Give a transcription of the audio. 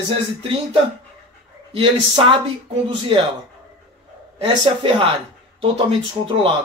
330 e ele sabe conduzir ela. Essa é a Ferrari, totalmente descontrolada.